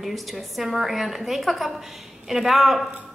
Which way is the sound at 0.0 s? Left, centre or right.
Centre.